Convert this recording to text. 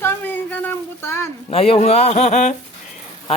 Kami ka ng butan. Ayaw nga.